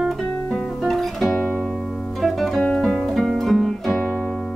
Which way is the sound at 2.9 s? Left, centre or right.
Centre.